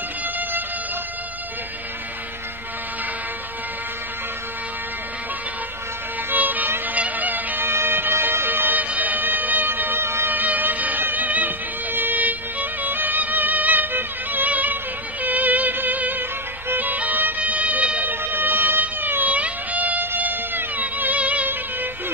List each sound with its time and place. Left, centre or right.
0.4 s music: right
6.3 s music: right